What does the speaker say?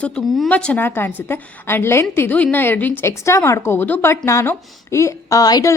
So ತುಂಬ ಚೆನ್ನಾಗಿ ಕಾಣಿಸುತ್ತೆ. ಆ್ಯಂಡ್ ಲೆಂತ್ ಇದು ಇನ್ನೂ 2 ಇಂಚ್ ಎಕ್ಸ್ಟ್ರಾ ಮಾಡ್ಕೋಬೋದು. ಬಟ್ ನಾನು ಈ ಐಡಲ್.